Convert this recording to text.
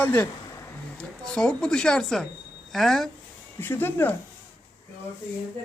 Geldi. Soğuk mu dışarısı? He? Üşüdün mü?